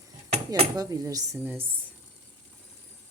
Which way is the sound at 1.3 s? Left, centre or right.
Right.